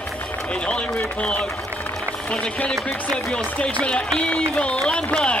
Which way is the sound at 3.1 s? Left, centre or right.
Centre.